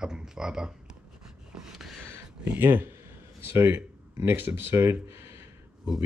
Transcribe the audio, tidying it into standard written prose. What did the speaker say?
Carbon fiber. But yeah, so next episode will be.